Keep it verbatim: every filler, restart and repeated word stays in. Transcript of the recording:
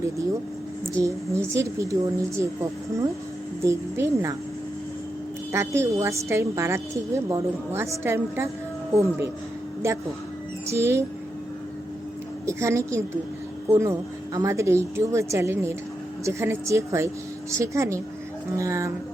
দিও যে নিজের ভিডিও নিজে কখনোই দেখবে না, তাতে ওয়াচ টাইম বাড়ার থেকে বরং ওয়াচ টাইমটা কমবে। দেখো যে এখানে কিন্তু কোনো আমাদের ইউটিউব চ্যানেলের যেখানে চেক হয় সেখানে।